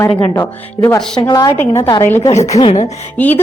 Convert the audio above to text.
മരം കണ്ടോ, ഇത് വർഷങ്ങളായിട്ട് ഇങ്ങനെ തറയിൽ കിടക്കുകയാണ്. ഇത്.